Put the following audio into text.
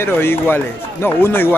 Iguales. No, 1 igual.